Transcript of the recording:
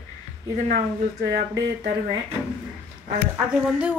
இது நான் உங்களுக்கு அப்படியே தருவேன். அது வந்து.